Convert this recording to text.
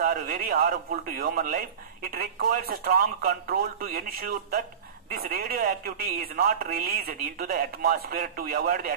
Are very harmful to human life. It requires strong control to ensure that this radioactivity is not released into the atmosphere to avoid the